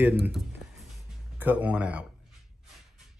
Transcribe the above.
And cut one out.